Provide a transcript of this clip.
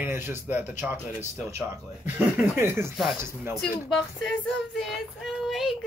It's just that the chocolate is still chocolate. It's not just melted. Two boxes of this. Oh my